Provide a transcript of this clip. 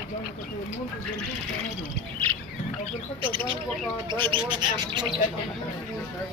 او بالخطه ځان وکړه.